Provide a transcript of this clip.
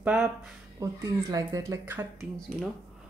Pap or things like that, like cut things, you know.